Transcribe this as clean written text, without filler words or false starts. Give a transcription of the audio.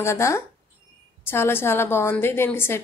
కదా, చాలా చాలా బాగుంది. దీనికి సెట్.